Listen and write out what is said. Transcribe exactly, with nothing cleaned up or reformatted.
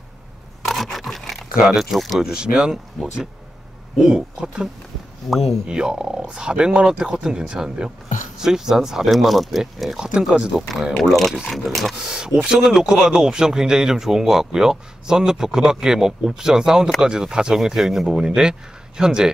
그 아래쪽 보여주시면 뭐지? 오, 커튼? 오. 이야, 사백만 원대 커튼 괜찮은데요? 수입산 사백만 원대, 예, 커튼까지도, 예, 올라가져 있습니다. 그래서 옵션을 놓고 봐도 옵션 굉장히 좀 좋은 것 같고요. 썬루프, 그 밖에 뭐 옵션, 사운드까지도 다 적용이 되어 있는 부분인데 현재